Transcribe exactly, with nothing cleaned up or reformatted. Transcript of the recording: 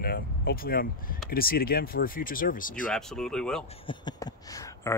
Uh, hopefully I'm gonna see it again for future services. You absolutely will. All right.